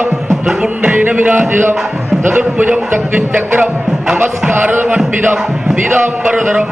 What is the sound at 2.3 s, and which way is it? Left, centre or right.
Music, right.